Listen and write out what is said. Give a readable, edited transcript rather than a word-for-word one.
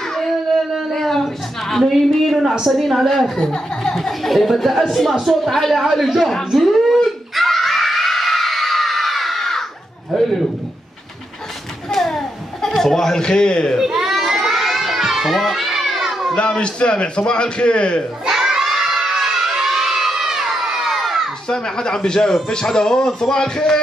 لا لا لا لا، نايمين ونعسانين على الآخر. بدي اسمع صوت عالي عالي. جاهزين؟ حلو. صباح الخير. صباح، لا مش سامع. صباح الخير. مش سامع حدا عم بيجاوب، فيش حدا هون. صباح الخير.